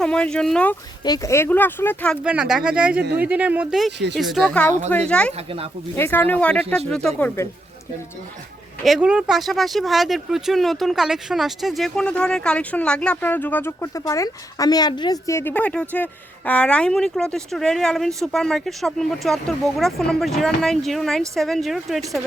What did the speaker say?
সময়ের জন্য এগুলো আসলে থাকবে না, দেখা যায় যে 2 দিনের মধ্যেই স্টক আউট হয়ে যায়। এই কারণে অর্ডারটা দ্রুত করবেন। এগুলোর পাশাপাশি ভাইয়াদের প্রচুর নতুন কালেকশন আসছে। যে কোনো ধরনের কালেকশন লাগলে আপনারা যোগাযোগ করতে পারেন। আমি অ্যাড্রেস দিয়ে দিব। এটা হচ্ছে Rahimoni cloth store, railway Alamin super market, shop number 74, Bogura. Phone number 090970287।